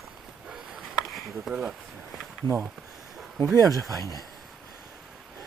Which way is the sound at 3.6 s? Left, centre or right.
Right.